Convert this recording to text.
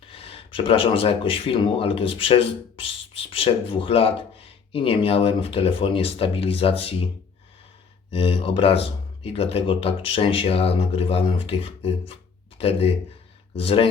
Przepraszam za jakość filmu, ale to jest sprzed 2 lat i nie miałem w telefonie stabilizacji obrazu. I dlatego tak trzęsie, a nagrywałem wtedy z ręki.